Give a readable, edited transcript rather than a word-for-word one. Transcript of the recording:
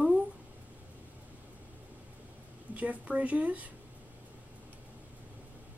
Jeff Bridges.